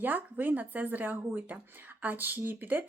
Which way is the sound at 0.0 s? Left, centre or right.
Right.